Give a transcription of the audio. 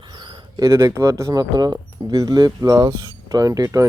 এই যে দেখতে পাচ্ছেন আপনারা, বিজলি প্লাস 2020।